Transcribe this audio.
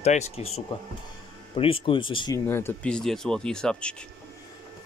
Китайские, сука. Плескаются сильно, этот пиздец. Вот, есапчики.